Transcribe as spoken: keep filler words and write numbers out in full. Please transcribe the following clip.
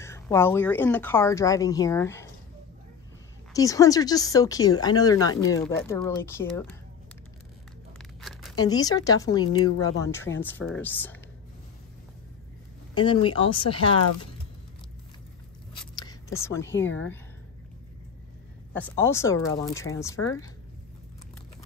While we were in the car driving here. These ones are just so cute. I know they're not new, but they're really cute. And these are definitely new rub-on transfers. And then we also have this one here. That's also a rub-on transfer.